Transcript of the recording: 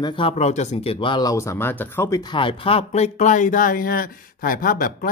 นะครับเราจะสังเกตว่าเราสามารถจะเข้าไปถ่ายภาพใกล้ๆได้ฮะถ่ายภาพแบบใก